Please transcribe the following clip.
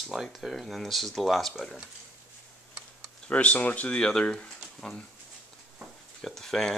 Light there, and then this is the last bedroom. It's very similar to the other one. Got the fan.